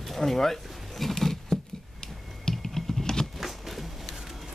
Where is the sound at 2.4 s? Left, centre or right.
Centre.